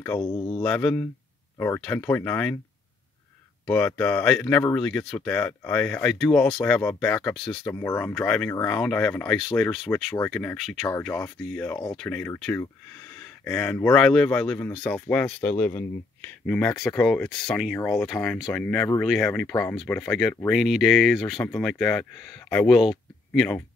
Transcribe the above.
11 or 10.9, but it never really gets with that. I do also have a backup system where I'm driving around. I have an isolator switch where I can actually charge off the alternator too. And where I live in the Southwest. I live in New Mexico. It's sunny here all the time, so I never really have any problems. But if I get rainy days or something like that, I will, you know,